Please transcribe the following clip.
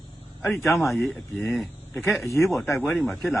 အဲ့ဒီကျန်းမာရေးအပြင်တကယ်အရေးပေါ်တိုက်ပွဲတွေမှာဖြစ်လာ